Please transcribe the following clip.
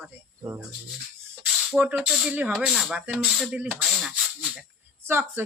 কৌটোতে দিলে হবে না, ভাতের মধ্যে দিলে হয় না। চকচকে।